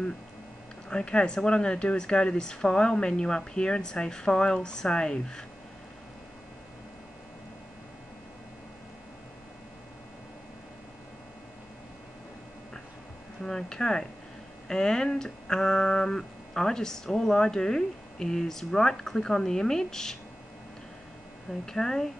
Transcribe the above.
Okay, so what I'm going to do is go to this file menu up here and say File, Save. Okay, and all I do is right click on the image, okay,